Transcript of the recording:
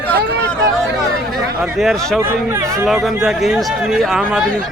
Or they are shouting slogans against the Aam Aadmi.